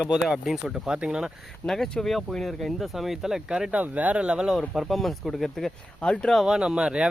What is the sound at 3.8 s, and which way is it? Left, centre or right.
Speech, right.